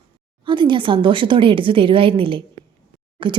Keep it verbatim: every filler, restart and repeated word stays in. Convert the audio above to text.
അത് ഞാൻ സന്തോഷത്തോടെ എടുത്തു തരുമായിരുന്നില്ലേ?